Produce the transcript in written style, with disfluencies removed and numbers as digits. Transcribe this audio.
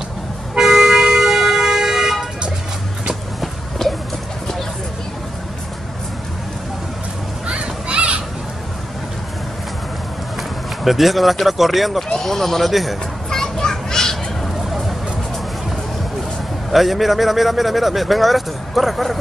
Les dije que no las quiero corriendo, cojunas, no les dije. Ey, mira, mira, mira, mira, mira, ven a ver esto. Corre, corre, corre.